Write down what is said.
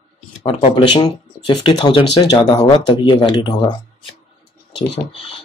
और पॉपुलेशन 50,000 से ज़्यादा होगा तभी ये वैलिड होगा, ठीक है।